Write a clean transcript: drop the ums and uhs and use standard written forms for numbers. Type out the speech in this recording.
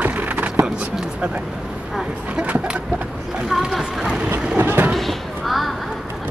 죄송합니다.